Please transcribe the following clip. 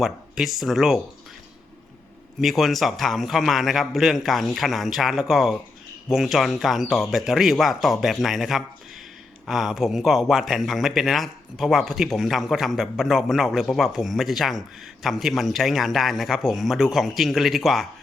หวัดพิษณุโลก มีคนสอบถามเข้ามานะครับ เรื่องการขนานชาร์จ แล้วก็วงจรการต่อแบตเตอรี่ว่าต่อแบบไหนนะครับ ผมก็วาดแผนผังไม่เป็นนะ เพราะว่าที่ผมทำก็ทำแบบบ้านนอกบ้านนอกเลยเพราะว่าผมไม่ใช่ช่างทำที่มันใช้งานได้นะครับ ผมมาดูของจริงกันเลยดีกว่า